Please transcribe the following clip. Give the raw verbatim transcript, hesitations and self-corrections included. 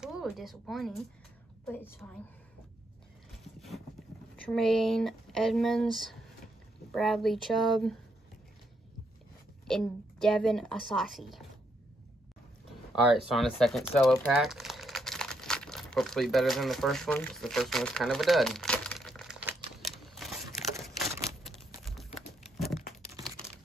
A little disappointing, but it's fine. Tremaine Edmunds, Bradley Chubb, and Devin Asiasi. All right, so on a second cello pack. Hopefully better than the first one, because the first one was kind of a dud.